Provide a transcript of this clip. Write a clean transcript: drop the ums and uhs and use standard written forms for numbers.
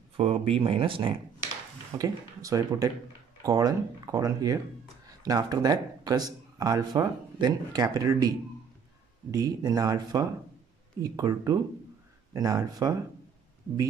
For B minus 9. Okay, so I put a colon here, and after that press alpha, then capital D, D, then alpha equal to, then alpha B.